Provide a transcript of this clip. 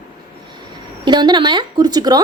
இதை வந்து நம்ம குறிச்சுக்கிறோம்.